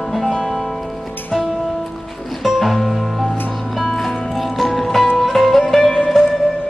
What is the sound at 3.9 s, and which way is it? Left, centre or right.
Music, centre.